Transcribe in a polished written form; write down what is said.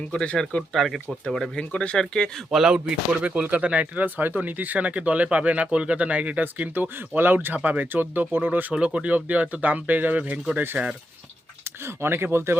Venkatesh আয়ারকেও target করতে পারে। Venkatesh আয়ারকে all out bit করবে কলকাতা নাইট রাইডার্স। হয়তো নীতিশ রানাকে দলে পাবে না কলকাতা নাইট রাইডার্স, কিন্তু অল আউট ঝাঁপাবে। 14, 15, 16 কোটি অবধি হয়তো দাম পেয়ে যাবে ভেঙ্কটেশ আয়ার। অনেকে বলতে